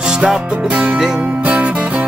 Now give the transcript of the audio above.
Stop the bleeding.